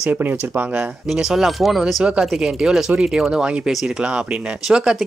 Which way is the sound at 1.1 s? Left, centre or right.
Centre.